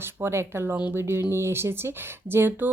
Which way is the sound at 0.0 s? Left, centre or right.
Right.